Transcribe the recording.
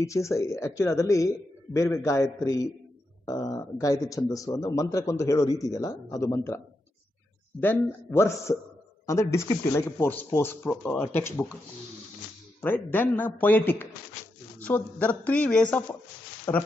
Which is actually ಅದರಲ್ಲಿ ಬೇರೆ ಬೇರೆ ಗಾಯತ್ರಿ ಛಂದಸ್ಸು ಅಂದರೆ ಮಂತ್ರಕ್ಕೊಂದು ಹೇಳೋ ರೀತಿ ಇದೆಯಲ್ಲ, ಅದು ಮಂತ್ರ. Then verse ಅಂದರೆ descriptive, like prose text book, right? Then poetic. So there are three ways of.